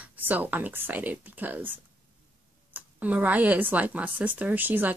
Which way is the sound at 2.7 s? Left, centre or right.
Right.